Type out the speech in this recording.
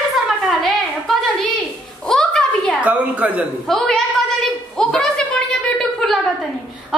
शर्मा कहले कजली ओ का बिया। कौन कजली? हो या कजली, ओकरो से बढ़िया ब्यूटीफुल लागत नहीं।